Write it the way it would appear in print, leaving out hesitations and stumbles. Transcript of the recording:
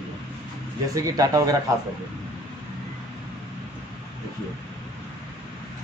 जैसे कि टाटा वगैरह खास करके देखिए।